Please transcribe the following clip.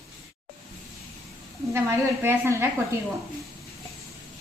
இந்த மாதிரி ஒரு பேசனில் கொட்டிடுவோம்.